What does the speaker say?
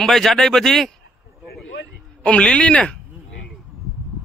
લંબાઈ જાડાઈ બધી ઓમ લીલી ને.